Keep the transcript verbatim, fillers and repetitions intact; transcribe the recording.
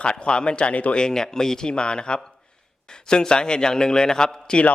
ขาดความมั่นใจในตัวเองเนี่ยมีที่มานะครับ ซึ่งสาเหตุอย่างหนึ่งเลยนะครับที่เรา